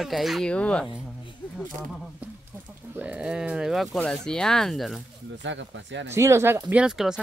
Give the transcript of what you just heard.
Que ahí uva. Bueno, iba colaseándolo. Lo saca a pasear. Sí, lo saca. Vieras que lo saca.